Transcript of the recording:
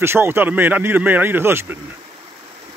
Is hard without a man. I need a man. I need a husband.